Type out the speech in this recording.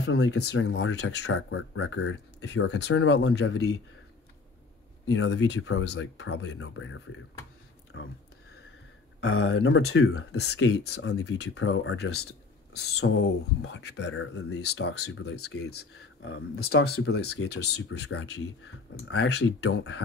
Definitely considering Logitech's track record, if you are concerned about longevity, you know, the V2 Pro is like probably a no-brainer for you. Number two, the skates on the V2 Pro are just so much better than the stock Superlite skates. The stock Superlite skates are super scratchy. I actually don't